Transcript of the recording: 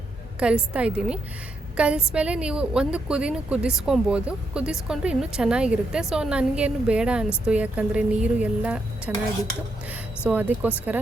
ಕಲಿಸ್ತಾ ಇದ್ದೀನಿ. ಕಲಿಸ್ಮೇಲೆ ನೀವು ಒಂದು ಕುದಿನೂ ಕುದಿಸ್ಕೊಬೋದು. ಕುದಿಸ್ಕೊಂಡ್ರೆ ಇನ್ನೂ ಚೆನ್ನಾಗಿರುತ್ತೆ. ಸೊ ನನಗೇನು ಬೇಡ ಅನ್ನಿಸ್ತು, ಯಾಕಂದರೆ ನೀರು ಎಲ್ಲ ಚೆನ್ನಾಗಿತ್ತು. ಸೊ ಅದಕ್ಕೋಸ್ಕರ.